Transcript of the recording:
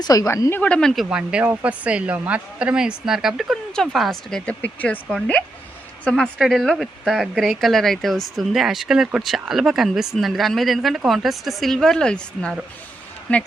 So ఇవన్నీ కూడా మనకి one day offer సేల్లో మాత్రమే ఇస్తున్నారు కాబట్టి కొంచెం ఫాస్ట్గా అయితే పిక్ చేసుకోండి. So mustard yellow with grey colour అయితే వస్తుంది. యాష్ కలర్ కూడా చాలా బాగా కనిపిస్తుందండి దాని మీద, ఎందుకంటే కాంట్రాస్ట్ సిల్వర్లో ఇస్తున్నారు. నెక్స్ట్.